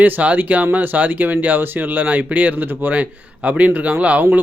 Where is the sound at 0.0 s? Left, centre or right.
Right.